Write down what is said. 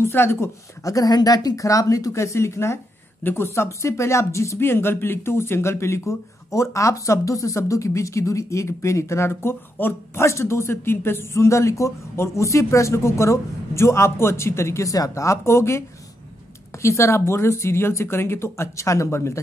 दूसरा देखो, अगर हैंडराइटिंग खराब नहीं तो कैसे लिखना है। देखो सबसे पहले आप जिस भी एंगल पे लिखते हो उस एंगल पे लिखो और आप शब्दों से शब्दों के बीच की दूरी एक पेन इतना रखो और फर्स्ट 2 से 3 पेज सुंदर लिखो और उसी प्रश्न को करो जो आपको अच्छी तरीके से आता। आप कहोगे कि सर आप बोल रहे हो सीरियल से करेंगे तो अच्छा नंबर मिलता है।